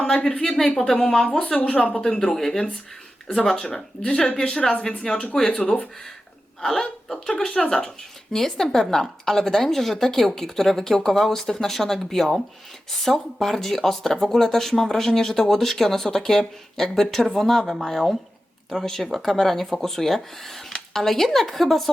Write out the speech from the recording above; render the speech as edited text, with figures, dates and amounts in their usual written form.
Najpierw jednej, potem umyłam włosy, użyłam potem drugiej, więc zobaczymy. Dzisiaj pierwszy raz, więc nie oczekuję cudów, ale od czegoś trzeba zacząć. Nie jestem pewna, ale wydaje mi się, że te kiełki, które wykiełkowały z tych nasionek bio, są bardziej ostre. W ogóle też mam wrażenie, że te łodyżki, one są takie jakby czerwonawe mają. Trochę się kamera nie fokusuje. Ale jednak chyba są.